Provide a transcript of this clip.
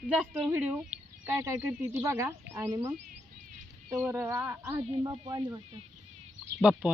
जास्त व्हिडिओ काय काय करते ती बघा. आणि मग तवर आजी बापू आले वाटतं. बाप्पा.